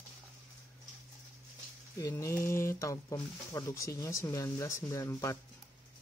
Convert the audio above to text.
Ini tahun produksinya 1994.